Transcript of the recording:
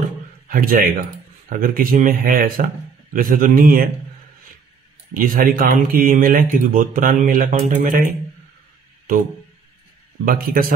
हट जाएगा अगर किसी में है ऐसा। वैसे तो नहीं है, ये सारी काम की ईमेल है क्योंकि बहुत पुराना मेल अकाउंट है मेरा ये। तो बाकी का सब।